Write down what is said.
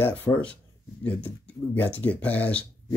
That first, we have to get past.